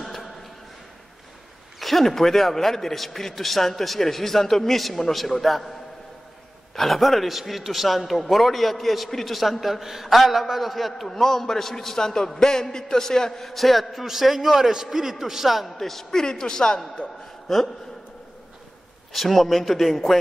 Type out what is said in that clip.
¿Quién puede hablar del Espíritu Santo si el Espíritu Santo mismo no se lo da? Alabar al Espíritu Santo, gloria a ti, Espíritu Santo, alabado sea tu nombre, Espíritu Santo, bendito sea tu Señor, Espíritu Santo, Espíritu Santo. ¿Eh? Es un momento de encuentro.